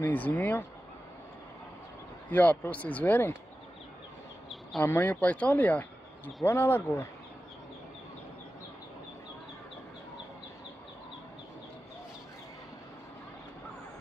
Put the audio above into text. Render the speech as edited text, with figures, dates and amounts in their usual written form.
Nenzinho. E ó, pra vocês verem, a mãe e o pai estão ali, ó, de boa na lagoa.